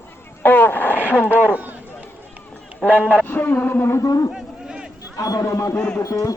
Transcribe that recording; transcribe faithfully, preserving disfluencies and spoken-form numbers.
ও সুন্দর লং। সেই হলো মহিদুল, আবারও মাঠের বুকে।